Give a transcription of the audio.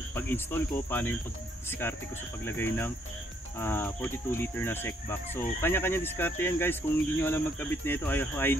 Pag-install ko, paano yung pag-diskarte ko sa paglagay ng 42 liter na sec box. So kanya-kanya diskarte yan guys. Kung hindi nyo alam magkabit nito, I highly